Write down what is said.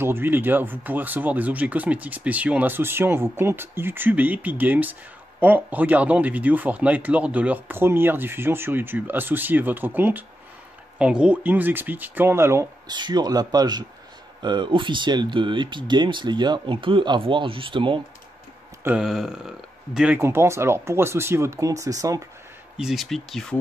Aujourd'hui, les gars, vous pourrez recevoir des objets cosmétiques spéciaux en associant vos comptes YouTube et Epic Games en regardant des vidéos Fortnite lors de leur première diffusion sur YouTube. Associez votre compte. En gros, il nous explique qu'en allant sur la page officielle de Epic Games, les gars, on peut avoir justement des récompenses. Alors, pour associer votre compte, c'est simple. Ils expliquent qu'il faut